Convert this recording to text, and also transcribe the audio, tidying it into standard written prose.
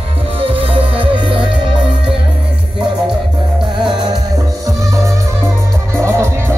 Quiero tocar esta cumbia, ni siquiera voy a cantar.